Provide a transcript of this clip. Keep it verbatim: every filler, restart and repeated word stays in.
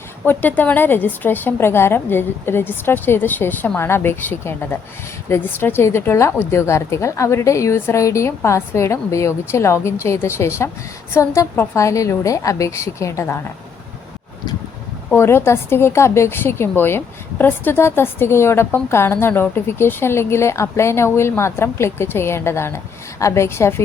ഒറ്റത്തവണ രജിസ്ട്രേഷൻ പ്രകാരം രജിസ്റ്റർ ചെയ്ത ശേഷമാണ് അപേക്ഷിക്കേണ്ടത്. രജിസ്റ്റർ ചെയ്തിട്ടുള്ള ഉദ്യോഗാർത്ഥികൾ അവരുടെ യൂസർ I ഡിയും പാസ്വേഡും ഉപയോഗിച്ച് ലോഗിൻ ചെയ്ത ശേഷം സ്വന്തം പ്രൊഫൈലിലൂടെ അപേക്ഷിക്കേണ്ടതാണ്. ഓരോ തസ്തികയ്ക്ക് അപേക്ഷിക്കുമ്പോഴും പ്രസ്തുത തസ്തികയോടൊപ്പം കാണുന്ന നോട്ടിഫിക്കേഷൻ ലിങ്കിലെ അപ്ലൈ നൗവിൽ മാത്രം ക്ലിക്ക് ചെയ്യേണ്ടതാണ്. അപേക്ഷാ ഫീസ്.